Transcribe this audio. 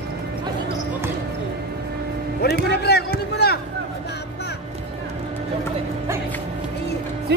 Kunin mo na, pre! Kunin mo na!